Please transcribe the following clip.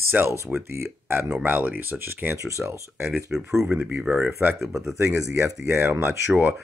Cells with the abnormalities such as cancer cells. And it's been proven to be very effective. But the thing is, the FDA, I'm not sure.